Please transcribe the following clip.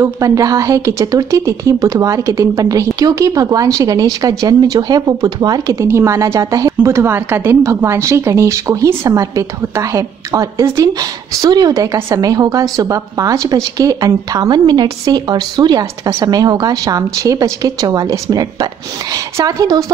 योग बन रहा है कि चतुर्थी तिथि बुधवार के दिन बन रही, क्योंकि भगवान श्री गणेश का जन्म जो है वो बुधवार के दिन ही माना जाता है। बुधवार का दिन भगवान श्री गणेश को ही समर्पित होता है और इस दिन सूर्योदय का समय होगा सुबह 5:58 से और सूर्यास्त का समय होगा शाम 6:44 पर। साथ ही दोस्तों,